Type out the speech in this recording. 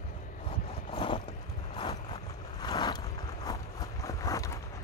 (no speech)